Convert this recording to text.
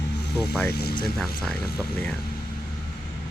ทั่วไปของเส้นทางสายน้ำตกเนี่ย